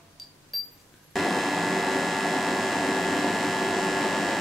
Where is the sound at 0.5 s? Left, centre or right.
Centre.